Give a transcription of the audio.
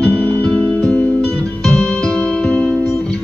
(no speech)